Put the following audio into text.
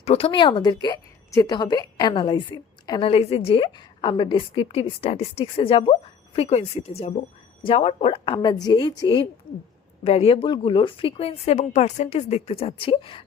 প্রথমেই আমাদেরকে যেতে হবে অ্যানালাইজে। অ্যানালাইজে যেয়ে আমরা ডেসক্রিপটিভ স্ট্যাটিস্টিক্সে যাব, ফ্রিকোয়েন্সিতে যাব। যাওয়ার পর আমরা যেই যেই ভ্যারিয়েবলগুলোর ফ্রিকোয়েন্সি এবং পার্সেন্টেজ দেখতে চাচ্ছি,